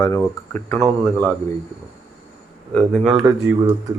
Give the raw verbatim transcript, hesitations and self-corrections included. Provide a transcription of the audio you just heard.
ഒക്കെ കിട്ടണമെന്ന് നിങ്ങൾ ആഗ്രഹിക്കുന്നു. നിങ്ങളുടെ ജീവിതത്തിൽ.